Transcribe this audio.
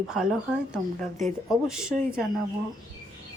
ভালো হয় তোমাদের অবশ্যই জানাবো।